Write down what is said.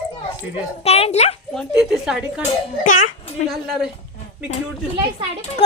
काय म्हटलं? म्हणते ते साडी काढ. का? मी घालणार आहे, मी क्यूट. तुला एक साडी.